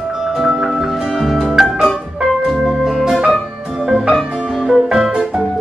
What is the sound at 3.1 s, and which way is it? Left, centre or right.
Music, centre.